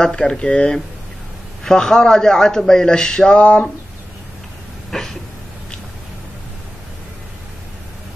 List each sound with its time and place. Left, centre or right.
0.0 s a man's voice: centre
3.3 s speech: left
4.9 s a man's voice: centre